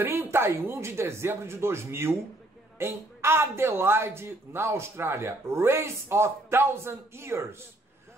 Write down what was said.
31 de dezembro de 2000, em Adelaide, na Austrália. Race of Thousand Years.